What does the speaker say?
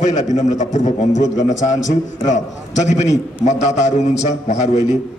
सबैलाई विनम्रतापूर्वक अनुरोध गर्न चाहन्छु र जति पनि मतदाताहरू हुनुहुन्छ उहाँहरू अहिले।